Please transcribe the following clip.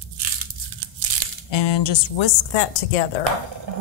And just whisk that together.